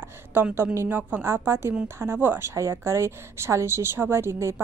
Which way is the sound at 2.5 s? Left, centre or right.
Right.